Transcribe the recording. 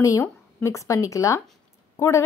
Mix பண்ணிக்கலாம். கூடவே.